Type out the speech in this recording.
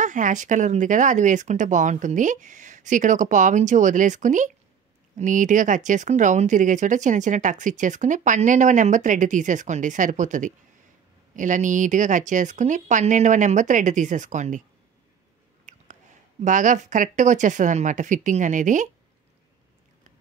Ash colour ఉంది కదా, అది వేసుకుంటే బాగుంటుంది. సో ఇక్కడ ఒక పావించు వదిలేసుకుని నీట్గా కట్ చేసుకుని రౌండ్ తిరిగే చోట చిన్న చిన్న టక్స్ ఇచ్చేసుకుని 12వ నెంబర్ థ్రెడ్ తీసేసుకోండి, సరిపోతుంది. ఇలా నీట్గా కట్ చేసుకుని 12వ నెంబర్ థ్రెడ్ తీసేసుకోండి. బాగా కరెక్ట్గా వచ్చేస్తుంది అనమాట ఫిట్టింగ్ అనేది.